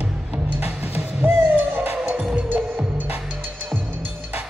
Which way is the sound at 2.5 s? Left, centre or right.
Right.